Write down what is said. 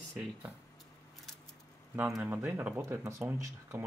Сейко. Данная модель работает на солнечных аккумуляторах.